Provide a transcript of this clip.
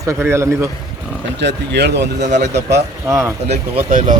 ಸರಿ, ಎಲ್ಲ ನೀವು ಪಂಚಾಯತಿಗೆ ಹೇಳ್ದು ಒಂದರಿಂದ ನಾಲ್ಕು ದಪ್ಪ ತಲೆಗೆ ತಗೋತಾ ಇಲ್ಲ.